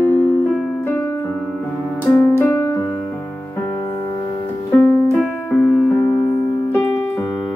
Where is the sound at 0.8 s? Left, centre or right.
Left.